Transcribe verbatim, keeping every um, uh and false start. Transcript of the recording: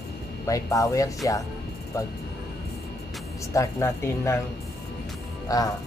May power siya. Pag start natin ng ah,